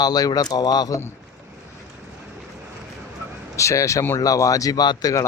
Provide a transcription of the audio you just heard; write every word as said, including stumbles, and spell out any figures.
അള്ളയുടെ തവാഫും ശേഷമുള്ള വാജിബാത്തുകൾ.